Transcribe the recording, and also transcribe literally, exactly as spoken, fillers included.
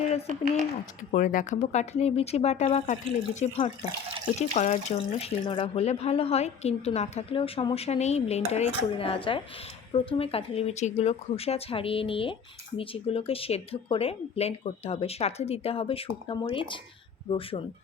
Recipe নিয়ে। আজকে করে দেখাবো কাঁঠালের বিচি বাটা বা কাঁঠালের বিচি ভর্তা। এটি করার জন্য শিলনোড়া হলে ভালো হয়, কিন্তু না থাকলেও সমস্যা নেই, ব্লেন্ডারেই করে নেওয়া যায়। প্রথমে কাঁঠালের বিচিগুলো খোসা ছাড়িয়ে নিয়ে বিচিগুলোকে সেদ্ধ করে ব্লেন্ড করতে হবে। সাথে দিতে হবে শুকনো মরিচ, রসুন।